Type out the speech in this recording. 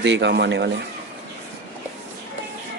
ये काम आने वाले हैं।